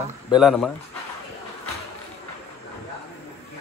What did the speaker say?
Bella nama?